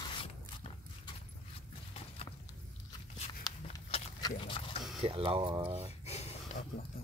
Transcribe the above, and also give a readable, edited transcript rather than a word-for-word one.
Thiệt lo.